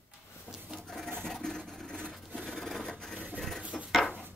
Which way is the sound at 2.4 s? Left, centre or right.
Centre.